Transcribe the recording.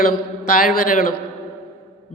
താഴ്വരകളും.